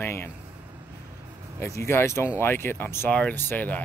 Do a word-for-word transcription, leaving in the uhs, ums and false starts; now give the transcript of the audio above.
Man. If you guys don't like it, I'm sorry to say that.